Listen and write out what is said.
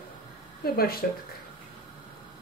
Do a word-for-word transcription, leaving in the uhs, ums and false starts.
Ve başladık.